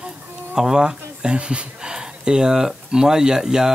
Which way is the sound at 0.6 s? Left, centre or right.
Centre.